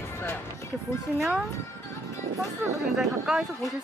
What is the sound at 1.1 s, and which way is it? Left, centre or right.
Speech, centre.